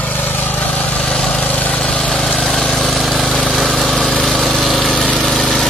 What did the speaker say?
(no speech)